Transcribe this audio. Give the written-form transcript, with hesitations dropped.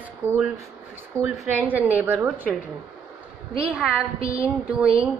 School friends and neighborhood children. We have been doing